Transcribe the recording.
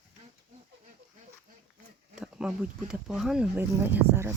Так, мабуть, буде погано видно, я зараз.